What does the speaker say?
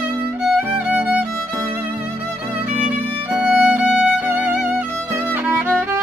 (no speech)